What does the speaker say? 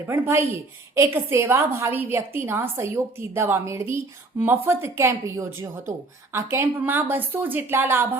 ભાઈએ એક સેવાભાવી વ્યક્તિના સહયોગથી દવા મેળવી મફત કેમ્પ યોજ્યો હતો. આ કેમ્પમાં 200 જેટલા લાભાર્થીઓ.